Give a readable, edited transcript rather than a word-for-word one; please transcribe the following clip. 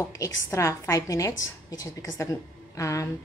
Extra 5 minutes, which is because the